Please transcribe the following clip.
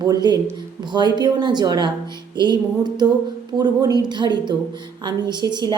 বললেন, ভয় পেও না জরা, এই মুহূর্ত পূর্বনির্ধারিত। আমি এসেছিলাম।